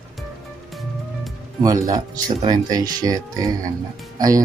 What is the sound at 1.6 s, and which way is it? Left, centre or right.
Speech, centre.